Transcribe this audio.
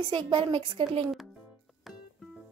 इसे एक बार मिक्स कर लेंगे।